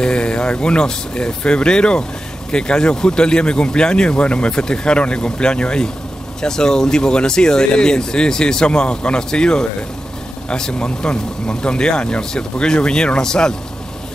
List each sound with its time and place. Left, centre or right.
0.0 s speech: centre